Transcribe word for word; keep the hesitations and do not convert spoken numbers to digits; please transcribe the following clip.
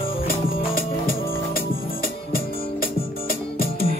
(no speech)